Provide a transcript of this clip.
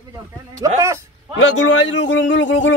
Lepas. Enggak, gulung aja dulu, gulung dulu, gulung.